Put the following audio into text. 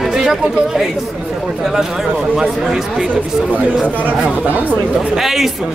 Você já contou? É isso. Não ela não, irmão. No máximo respeito absoluto. Ah, não, vou botar no Lula então. É isso.